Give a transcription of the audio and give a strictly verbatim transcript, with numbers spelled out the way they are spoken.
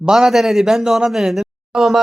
Bana denedi, ben de ona denedim. Ama.